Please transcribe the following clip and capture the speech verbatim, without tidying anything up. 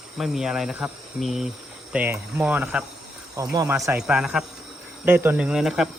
ไม่มีอะไรนะครับ มีแต่หม้อนะครับเอาหม้อมาใส่ปลานะครับ ได้ตัวหนึ่งเลยนะครับ